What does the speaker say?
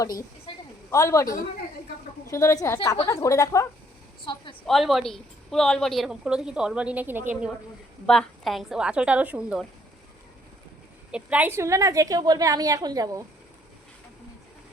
Body, all body সুন্দর হয়েছে। আর কাপড়টা ধরে দেখো, অল বডি, পুরো অল বডি এরকম। খোলো দেখি তো, অল বডি নাকি নাকি এমনি? বাহ, thanks. ও আঁচলটা আরও সুন্দর। এ প্রাইস শুনলে না যে কেউ বলবে আমি এখন যাব।